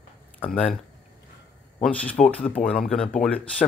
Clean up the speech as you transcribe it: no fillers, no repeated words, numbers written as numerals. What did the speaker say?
And then once it's brought to the boil, I'm going to boil it